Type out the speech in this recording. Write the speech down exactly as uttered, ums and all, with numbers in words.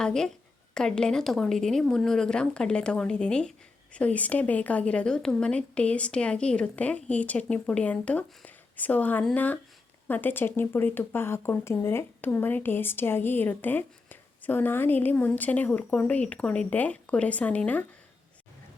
ಹಾಗೆ ಕಡಲೆನ ತೊಗೊಂಡಿದ್ದೀನಿ, ಮುನ್ನೂರು ಗ್ರಾಮ್ ಕಡಲೆ ತೊಗೊಂಡಿದ್ದೀನಿ. ಸೊ ಇಷ್ಟೇ ಬೇಕಾಗಿರೋದು, ತುಂಬಾ ಟೇಸ್ಟಿಯಾಗಿ ಇರುತ್ತೆ ಈ ಚಟ್ನಿ ಪುಡಿ ಅಂತೂ. ಸೊ ಅನ್ನ ಮತ್ತು ಚಟ್ನಿ ಪುಡಿ ತುಪ್ಪ ಹಾಕ್ಕೊಂಡು ತಿಂದರೆ ತುಂಬಾ ಟೇಸ್ಟಿಯಾಗಿ ಇರುತ್ತೆ. ಸೊ ನಾನಿಲ್ಲಿ ಮುಂಚೆನೇ ಹುರ್ಕೊಂಡು ಇಟ್ಕೊಂಡಿದ್ದೆ ಕುರೆಸಾನಿನ.